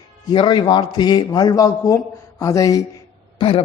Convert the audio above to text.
இறை வார்த்தையை வாழ்வாக்குவோம், அதை பெற.